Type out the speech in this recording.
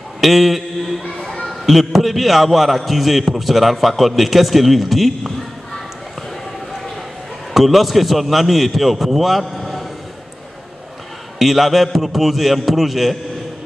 Et le premier à avoir accusé le professeur Alpha Condé, qu'est-ce que lui il dit? Que lorsque son ami était au pouvoir, il avait proposé un projet.